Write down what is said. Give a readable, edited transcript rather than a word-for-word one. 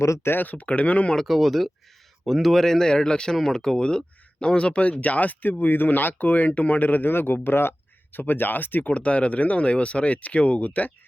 ಬರುತ್ತೆ. ಸ್ವಲ್ಪ ಕಡಿಮೆನೂ ಮಾಡ್ಕೋಬೋದು, 1.5ರಿಂದ 2 ಲಕ್ಷನೂ ಮಾಡ್ಕೋಬೋದು. ನಾವು ಒಂದು ಸ್ವಲ್ಪ ಜಾಸ್ತಿ ಇದು 4-8 ಮಾಡಿರೋದ್ರಿಂದ ಗೊಬ್ಬರ ಸ್ವಲ್ಪ ಜಾಸ್ತಿ ಕೊಡ್ತಾ ಇರೋದ್ರಿಂದ ಒಂದು 50,000 ಹೆಚ್ಚಿಗೆ ಹೋಗುತ್ತೆ.